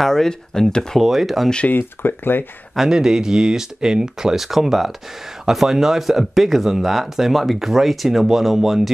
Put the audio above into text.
Carried and deployed, unsheathed quickly, and indeed used in close combat. I find knives that are bigger than that, they might be great in a one-on-one